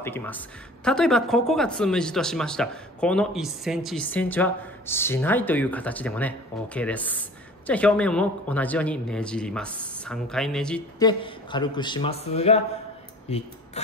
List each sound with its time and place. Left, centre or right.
0.0 s speech: centre